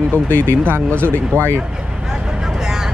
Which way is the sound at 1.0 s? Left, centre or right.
Right.